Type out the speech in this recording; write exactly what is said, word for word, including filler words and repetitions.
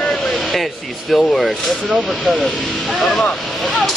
And she still works. That's an overcutter. Cut 'em up.